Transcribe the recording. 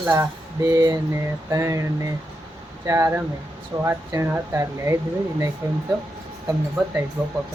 2 ને 3 ને 4 અમે 108 જણા હતા, એટલે હૈદ વીણી નાખ્યો. એમ તો તમને બતાવીશ બપોર.